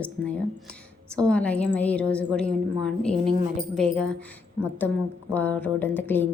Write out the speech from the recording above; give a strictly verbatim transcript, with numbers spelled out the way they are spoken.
వస్తున్నాయో. సో అలాగే మరి ఈరోజు కూడా evening morning evening మరి బేగా మొత్తము రోడ్ అంతా క్లీన్.